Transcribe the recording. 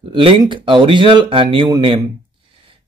Link original and new name.